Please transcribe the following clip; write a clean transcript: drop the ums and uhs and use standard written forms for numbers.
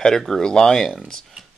Pettigrew, Lions.